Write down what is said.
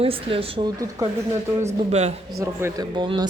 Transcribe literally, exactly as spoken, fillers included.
Мислі, що тут кабінет О С Б Б зробити, бо в нас.